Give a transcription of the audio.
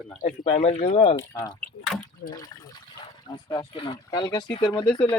আজকে primary result. হ্যাঁ, আজকে আসবে না, কালকে শীতের মধ্যে চলে।